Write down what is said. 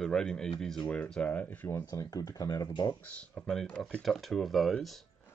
The Radiant Eevees are where it's at if you want something good to come out of a box. I picked up 2 of those.